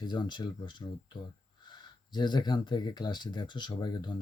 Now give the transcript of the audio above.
সৃজনশীল প্রশ্নের উত্তর। যে যেখান থেকে ক্লাসটি দেখছো সবাইকে ধন্যবাদ।